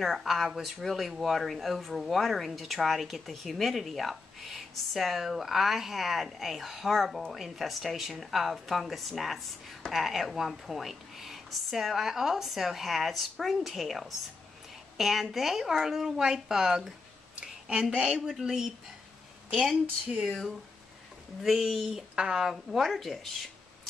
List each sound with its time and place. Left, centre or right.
0.0 s speech: centre
17.4 s a sound: centre
17.9 s speech: centre
20.1 s speech: centre
21.4 s speech: centre
22.1 s a woman's voice: centre
22.4 s speech: centre